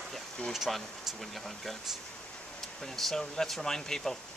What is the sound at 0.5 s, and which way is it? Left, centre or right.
Speech, centre.